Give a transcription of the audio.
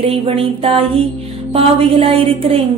இறைவனின் தாயே, பாவிகளாயிருக்கிற.